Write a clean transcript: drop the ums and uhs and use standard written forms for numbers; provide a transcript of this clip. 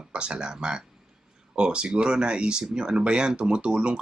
Magpasalamat. O, siguro naisip nyo, ano ba yan? Tumutulong.